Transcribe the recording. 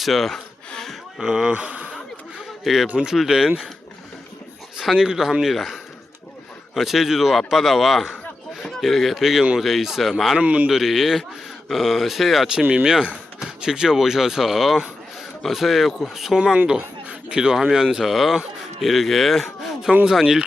있어 이게 분출된 산이기도 합니다. 제주도 앞바다와 이렇게 배경으로 되어 있어 많은 분들이 새해 아침이면 직접 오셔서 새해 소망도 기도하면서 이렇게 성산.